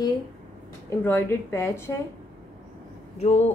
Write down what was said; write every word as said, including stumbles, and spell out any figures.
ये embroidered patch है जो।